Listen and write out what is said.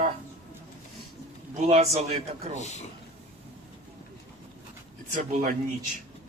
Була залита кров'ю. І це була ніч.